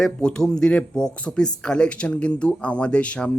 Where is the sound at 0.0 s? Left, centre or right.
Centre.